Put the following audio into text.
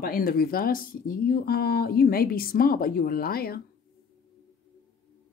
But in the reverse, you may be smart, but you're a liar.